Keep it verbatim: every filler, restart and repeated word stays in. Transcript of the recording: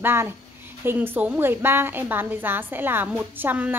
Này. Hình số mười ba em bán với giá sẽ là một trăm.